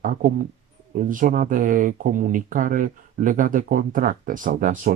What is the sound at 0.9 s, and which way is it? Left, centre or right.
Speech, right.